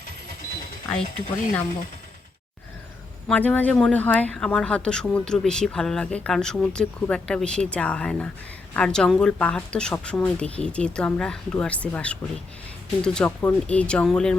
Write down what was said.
আর একটু পরেই নামবো। মাঝে মাঝে মনে হয় আমার হয়তো সমুদ্র বেশি ভালো লাগে, কারণ সমুদ্রে খুব একটা বেশি যাওয়া হয় না। আর জঙ্গল পাহাড় তো সবসময় দেখি, যেহেতু আমরা ডুয়ার্সে বাস করি। কিন্তু যখন এই জঙ্গলের